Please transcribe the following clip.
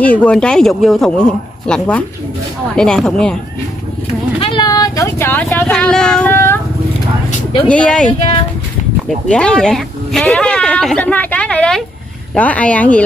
Gì quên trái dục vô thùng đi, lạnh quá. Đây nè, thùng đây nè. Hello, chủ chợ cho Hello. Nhi ơi. Đẹp gái vậy. Nè, xin hai trái này đi. Đó, ai ăn gì?